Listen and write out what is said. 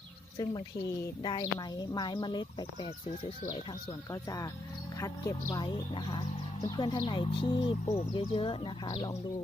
ซึ่งบางทีได้ไม้เมล็ดแปลกๆสีสวยๆ ทางสวนก็จะคัดเก็บไว้นะคะ เพื่อนๆท่านไหนที่ปลูกเยอะๆนะคะ ลองดู